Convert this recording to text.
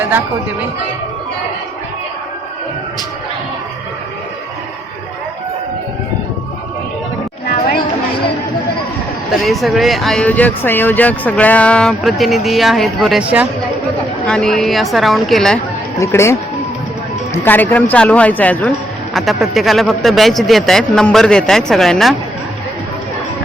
दाखवते मी. तर हे सगळे आयोजक, संयोजक, सगळ्या प्रतिनिधी आहेत बऱ्याचशा आणि असा राऊंड केलाय. इकडे कार्यक्रम चालू व्हायचा आहे अजून. आता प्रत्येकाला फक्त बॅच देत आहेत, नंबर देत आहेत सगळ्यांना.